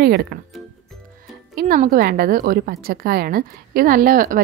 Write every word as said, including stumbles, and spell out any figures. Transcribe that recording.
കഴുകിയെടുക്കണം. ഇനി നമുക്ക് വേണ്ടത് ഒരു പച്ചക്കായാണ്. ഇത് നല്ല